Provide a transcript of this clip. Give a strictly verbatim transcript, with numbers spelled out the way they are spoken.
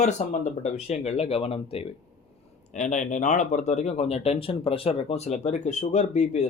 சம்பந்தப்பட்ட விஷயங்களில் கவனம் தேவை. ஏன்னா இந்த நாளை பொறுத்த வரைக்கும் கொஞ்சம் டென்ஷன், ப்ரெஷர் இருக்கும். சில பேருக்கு சுகர், பிபி.